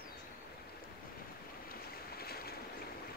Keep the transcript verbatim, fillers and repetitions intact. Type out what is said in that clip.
(no speech)